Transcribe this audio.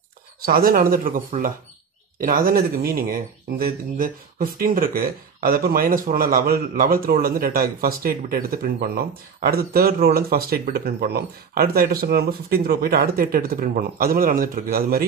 So அது நடந்துட்டு இருக்கும் ஃபுல்லாக. ஏன்னா அதானே இதுக்கு மீனிங்கு. இந்த 15 இருக்குது, அதுக்கப்புறம் -4 லெவல்த் ரோலேருந்து data first 8 bit எடுத்து பிரிண்ட் பண்ணோம். அடுத்து தேர்ட் ரோலேருந்து first 8 bit print பண்ணோம். அடுத்த ஐட்டம் நம்ம 15th row போயிட்டு அடுத்த 8 எடுத்து பிரிண்ட் பண்ணோம். அது மாதிரி நடந்துட்டு இருக்கு. அது மாதிரி.